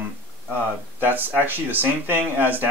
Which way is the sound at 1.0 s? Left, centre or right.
Right.